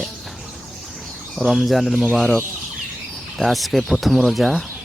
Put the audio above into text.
রমজানুল মোবারক। তা আজকে প্রথম রোজা।